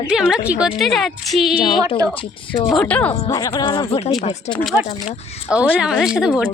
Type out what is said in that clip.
আমরা কি করতে যাচ্ছি? যাওয়াটা উচিত। সো ভোটও? ভালো করে বলো, ভোট দিতে। বিকাল 5টা নাগাদ আমরা ও বলে আমাদের সাথে ভোট।